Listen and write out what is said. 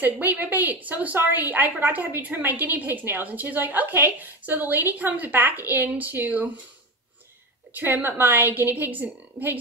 Said, wait, wait, wait, so sorry, I forgot to have you trim my guinea pig's nails. And she's like, okay. So the lady comes back in to trim my guinea pig's